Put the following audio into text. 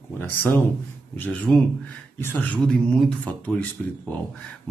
Com oração, com jejum. Isso ajuda em muito o fator espiritual.